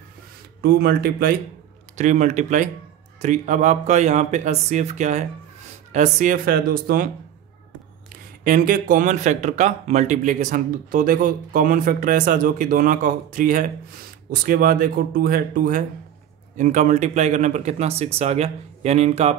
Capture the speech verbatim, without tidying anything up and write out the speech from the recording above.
Two multiply three multiply three. अब आपका यहाँ पे H C F क्या है, H C F है दोस्तों इनके कॉमन फैक्टर का मल्टीप्लिकेशन। तो देखो कॉमन फैक्टर ऐसा जो कि दोनों का थ्री है, उसके बाद देखो टू है टू है, इनका मल्टीप्लाई करने पर कितना सिक्स आ गया, यानी इनका।